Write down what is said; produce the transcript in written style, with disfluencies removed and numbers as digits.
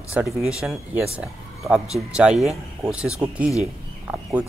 Certification yes है। तो आप जब जाइए, कोर्सेज को कीजिए, आपको एक।